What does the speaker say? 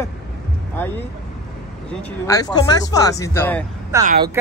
Aí a gente. Aí ficou mais fácil, então. É. Não,